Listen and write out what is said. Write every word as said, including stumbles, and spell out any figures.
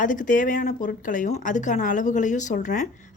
அதுக்கு தேவையான பொருட்களையும் அதுக்கான அளவுகளையும் சொல்கிறேன்.